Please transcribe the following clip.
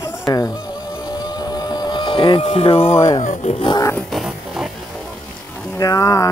Into the water. No.